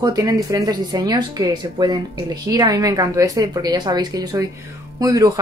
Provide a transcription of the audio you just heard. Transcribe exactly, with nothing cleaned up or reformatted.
Tienen diferentes diseños que se pueden elegir. A mí me encantó este porque ya sabéis que yo soy muy bruja.